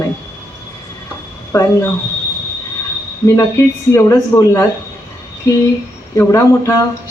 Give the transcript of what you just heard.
नाही, पण मी नक्कीच एवढंच बोलणार की एवढा मोठा.